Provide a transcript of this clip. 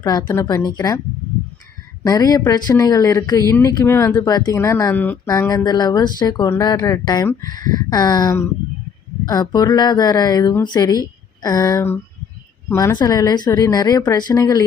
பிரார்த்தனை பண்ணிக்கிறேன். நிறைய பிரச்சனைகள் இருக்குது. இன்றைக்குமே வந்து பார்த்திங்கன்னா நாங்கள் இந்த லவ்வர்ஸ் டே கொண்டாடுற டைம் பொருளாதார இதுவும் சரி, மனசளவுலேயும் சரி, நிறைய பிரச்சனைகள்.